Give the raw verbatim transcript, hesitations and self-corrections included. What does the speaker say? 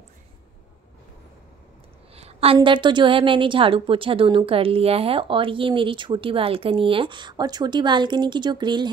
अंदर तो जो है मैंने झाड़ू पोछा दोनों कर लिया है और ये मेरी छोटी बालकनी है और छोटी बालकनी की जो ग्रिल है।